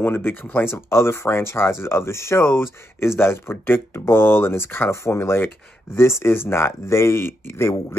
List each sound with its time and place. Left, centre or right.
0.0 s speech: left